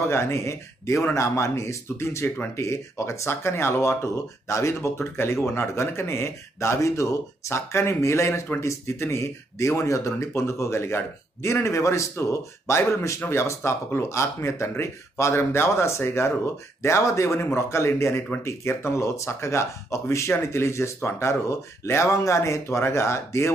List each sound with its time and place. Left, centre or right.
0.1 s speech: left